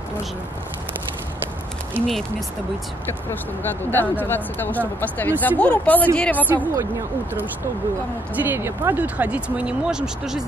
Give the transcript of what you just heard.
Тоже имеет место быть. Как в прошлом году, да, мотивация того, чтобы поставить забор, упало дерево. Сегодня утром что было? Деревья падают, ходить мы не можем, что же